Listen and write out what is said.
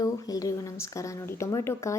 ಎಲ್ರಿಗೂ ನಮಸ್ಕಾರ. ನೋಡಿ, ಟೊಮೆಟೊ ಕಾಯಿ.